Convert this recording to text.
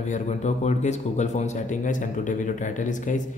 We are going to talk about guys Google phone setting guys, and today video title is guys.